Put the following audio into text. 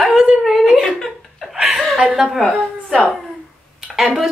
I wasn't ready. I love her. So, Amber.